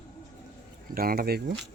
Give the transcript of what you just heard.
ডানাটা দেখবো।